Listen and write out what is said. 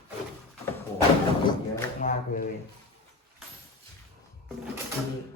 โอ้โหเยอะมากๆเลย ที่